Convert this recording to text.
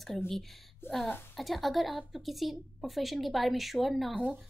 करूँगी। अच्छा, अगर आप किसी प्रोफेशन के बारे में श्योर ना हो।